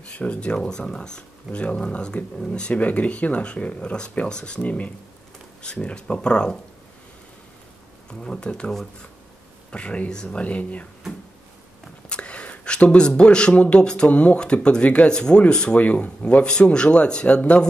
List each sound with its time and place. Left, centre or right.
0.1 s speech: left
8.1 s speech: centre
12.1 s speech: left